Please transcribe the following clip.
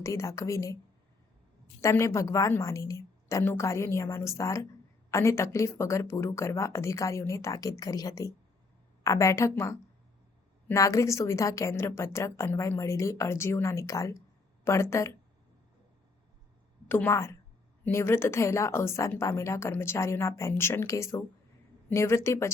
દાખવીને તેમને ભગવાન માનીને તેમનું કાર્ય નિયમાનુસાર અને તકલીફ વગર પૂરું કરવા અધિકારીઓને તાકીદ કરી હતી. આ બેઠકમાં નાગરિક સુવિધા કેન્દ્ર પત્રક અન્વયે મળેલી અરજીઓના નિકાલ, પડતર તુમાર, નિવૃત્ત થયેલા, અવસાન પામેલા કર્મચારીઓના પેન્શન કેસો, નિવૃત્તિ પછી.